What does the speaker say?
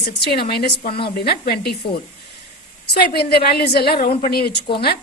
16 minus பண்ணோம் அப்படின்னா 24. So இப்போ இந்த வேல்யூஸ் எல்லாம் ரவுண்ட் பண்ணி வச்சுக்கோங்க.